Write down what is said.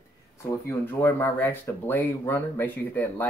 So if you enjoyed my reaction to Blade Runner, make sure you hit that like.